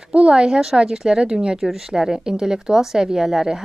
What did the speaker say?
Bu layihə şagirdlərə dünyagörüşləri, intellektual səviyyələri,